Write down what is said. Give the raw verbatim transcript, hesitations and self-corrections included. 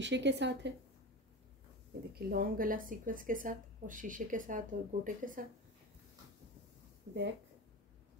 शीशे के साथ है। ये देखिए लॉन्ग गला सीक्वेंस के साथ और शीशे के साथ और गोटे के साथ। बैक।